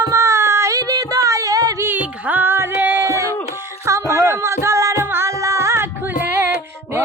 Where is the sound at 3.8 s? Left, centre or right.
Right.